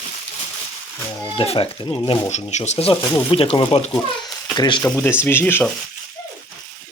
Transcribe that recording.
дефекти. Ну, не можу нічого сказати. Ну, в будь-якому випадку кришка буде свіжіша.